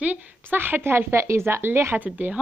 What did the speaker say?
بصحتها الفائزه اللي حتديهم.